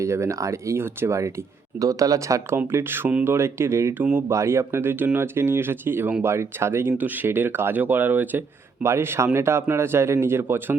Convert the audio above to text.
যাবেন। আর এই হচ্ছে বাড়িটি, দোতলা ছাদ কমপ্লিট, সুন্দর একটি ready to move বাড়ি আপনাদের জন্য আজকে নিয়ে এসেছি। এবং বাড়ির ছাদে কিন্তু শেডের কাজও করা রয়েছে। বাড়ির সামনেটা আপনারা চাইলে নিজের পছন্দ।